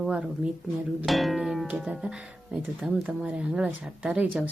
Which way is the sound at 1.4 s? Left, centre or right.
Centre.